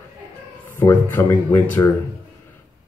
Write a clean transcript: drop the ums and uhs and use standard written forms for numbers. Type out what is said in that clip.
Forthcoming winter.